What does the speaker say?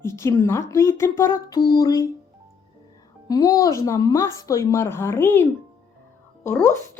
І кімнатної температури. Можна масло й маргарин.